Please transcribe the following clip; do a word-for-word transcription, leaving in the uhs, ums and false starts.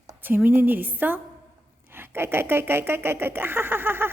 재밌는 일 있어? 깔깔깔깔깔깔깔깔 하하하하.